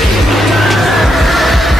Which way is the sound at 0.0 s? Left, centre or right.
Centre.